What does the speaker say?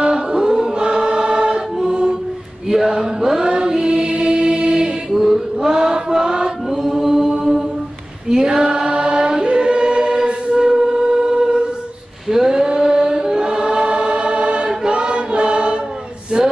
Umat-Mu yang mengikut wafat-Mu. Ya Yesus, dengarkanlah.